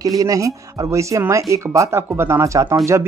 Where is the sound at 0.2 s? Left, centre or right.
Right.